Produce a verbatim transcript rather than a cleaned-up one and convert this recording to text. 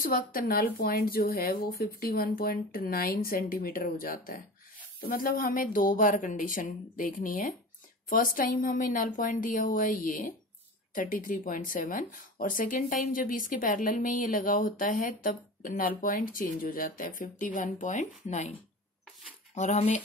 उस वक्त null point जो है वो इक्यावन पॉइंट नौ सेंटीमीटर हो जाता है। तो मतलब हमें दो बार कंडीशन देखनी है। फर्स्ट टाइम हमें नल पॉइंट दिया हुआ है ये तैंतीस पॉइंट सेवन, और सेकेंड टाइम जब इसके पैरेलल में ये लगा होता है तब null point change हो जाता है इक्यावन पॉइंट नौ। और हमें।